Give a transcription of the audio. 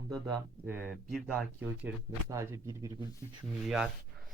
Da bir dahaki yıl içerisinde sadece 1,3 milyar.